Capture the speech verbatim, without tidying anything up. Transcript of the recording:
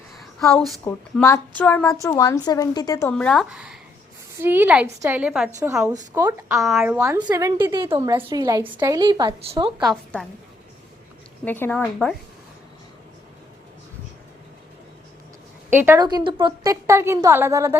House coat মাত্র আর মাত্র one সেভেন্টিতে তোমরা শ্রী লাইফস্টাইলে পাচ্ছ হাউস কোট, আর ওয়ান সেভেন্টিতেই তোমরা শ্রী লাইফস্টাইলেই পাচ্ছ কাফতান। দেখে নাও একবার। এটারও কিন্তু প্রত্যেকটার কিন্তু আলাদা আলাদা।